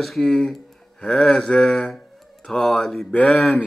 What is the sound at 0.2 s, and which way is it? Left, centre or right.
Mantra, centre.